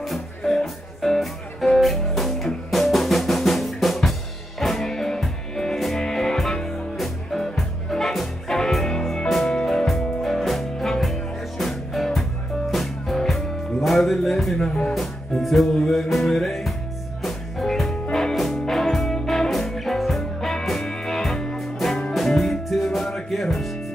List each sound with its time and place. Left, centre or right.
0.0 s music: centre
14.7 s music: left
15.0 s music: centre